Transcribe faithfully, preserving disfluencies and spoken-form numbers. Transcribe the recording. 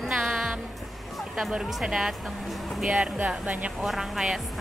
enam kita baru bisa dateng biar nggak banyak orang kayak sekarang.